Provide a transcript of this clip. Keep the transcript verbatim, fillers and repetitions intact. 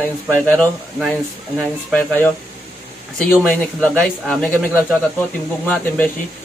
Na-inspire kayo, na-inspire kayo. See you my next vlog, guys. Uh, mega mega love shoutout po, Team Gugma, Team Beshi.